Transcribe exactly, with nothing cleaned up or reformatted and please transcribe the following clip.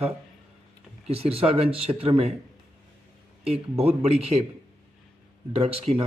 कि सिरसागंज क्षेत्र में एक बहुत बड़ी खेप ड्रग्स की।